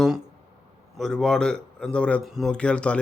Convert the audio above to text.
ഒരുപാട് എന്താ പറയുക, നോക്കിയാൽ തല.